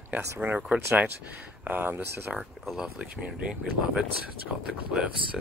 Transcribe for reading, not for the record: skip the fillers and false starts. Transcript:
Yeah, so we're going to record tonight. This is our lovely community. We love it. It's called The Cliffs.